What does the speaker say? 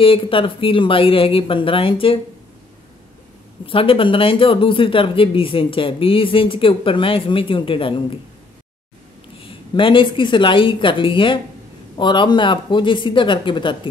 एक तरफ की लंबाई रहेगी 15 इंच, 15.5 इंच और दूसरी तरफ ये 20 इंच है। 20 इंच के ऊपर मैं इसमें चिमटे डालूंगी। मैंने इसकी सिलाई कर ली है और अब मैं आपको ये सीधा करके बताती हूँ।